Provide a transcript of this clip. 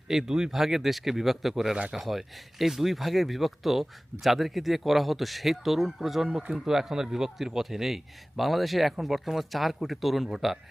এই দুই ভাগে দেশকে বিভক্ত করে রাখা হয়। এই দুই ভাগে বিভক্ত যাদেরকে দিয়ে করা হতো সেই তরুণ প্রজন্ম কিন্তু এখন আর বিভক্তির পথে নেই। বাংলাদেশে এখন বর্তমানে 4 কোটি তরুণ ভোটার।